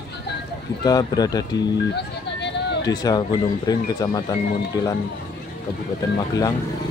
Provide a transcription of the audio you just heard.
Kita berada di Desa Gunung Pring, Kecamatan Muntilan, Kabupaten Magelang.